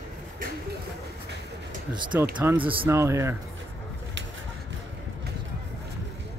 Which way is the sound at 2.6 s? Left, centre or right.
Right.